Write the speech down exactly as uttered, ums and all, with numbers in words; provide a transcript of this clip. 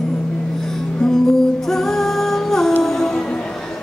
不得。